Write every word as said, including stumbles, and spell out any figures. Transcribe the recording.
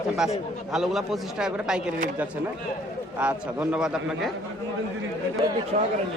আচ্ছা, বাস ভালোগুলা পঁচিশ টাকা করে পাইকারি রেট যাচ্ছে না? আচ্ছা, ধন্যবাদ আপনাকে।